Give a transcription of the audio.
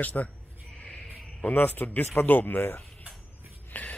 У нас тут бесподобная.